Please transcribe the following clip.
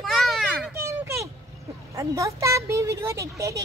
दोस्तों आप भी वीडियो देखते।